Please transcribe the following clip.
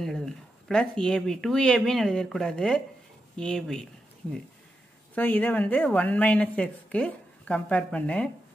எழுதணும். Plus AB, 2 ஏபின்னு எழுதிடக்கூடாது, AB இது. So இதை வந்து 1 மைனஸ் எக்ஸ்க்கு கம்பேர் பண்ணு.